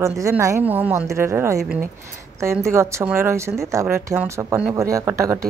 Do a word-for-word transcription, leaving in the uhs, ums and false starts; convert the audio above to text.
ଯେ ନାଇଁ, ମୁଁ ମନ୍ଦିରରେ ରହିବିନି। ତ ଏମିତି ଗଛ ମୂଳେ ରହିଛନ୍ତି। ତାପରେ ଏଠି ଆମର ସବୁ ପନିପରିବା କଟାକଟି।